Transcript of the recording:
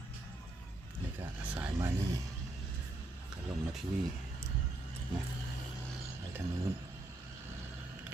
นี่ก็สายมานี่ ก็ลงมาที่นี่ นะ ไปทางนู้น